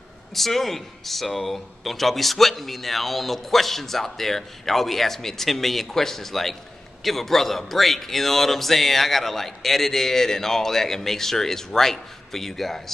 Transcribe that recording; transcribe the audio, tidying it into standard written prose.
Soon. So don't y'all be sweating me now. I don't know questions out there. Y'all be asking me 10 million questions like, give a brother a break. You know what I'm saying? I gotta like edit it and all that and make sure it's right for you guys.